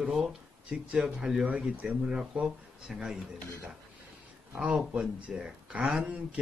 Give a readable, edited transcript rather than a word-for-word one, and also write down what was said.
직접 환류하기 때문이라고 생각이 됩니다. 아홉 번째, 간.